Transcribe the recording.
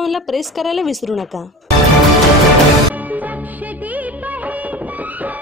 Press करायला विसरू नका. लक्षदीप.